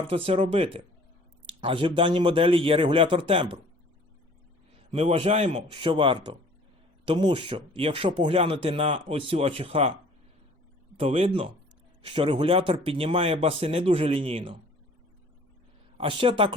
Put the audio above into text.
Варто це робити? Адже в даній моделі є регулятор тембру. Ми вважаємо, що варто, тому що якщо поглянути на оцю АЧХ, то видно, що регулятор піднімає баси не дуже лінійно. А ще також